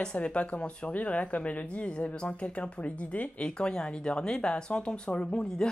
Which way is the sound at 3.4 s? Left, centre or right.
Centre.